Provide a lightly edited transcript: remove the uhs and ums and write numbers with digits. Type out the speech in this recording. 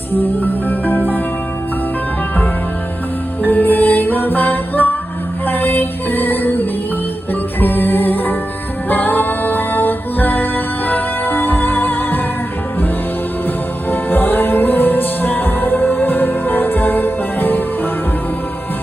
เหนื่อยมามากแล้วให้คืนนี้เป็นคืน บอกลา ปล่อยมือฉันแล้วเดินไปก่อน